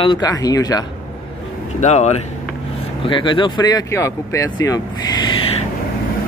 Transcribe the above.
No carrinho já. Que da hora. Qualquer coisa eu freio aqui, ó, com o pé assim, ó.